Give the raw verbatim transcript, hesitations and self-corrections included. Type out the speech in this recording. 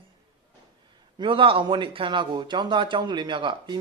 အမျိုးသားအောင်ပွဲနေ့အခမ်းအနားကိုကျောင်းသားကျောင်းသူလေးများကပြည်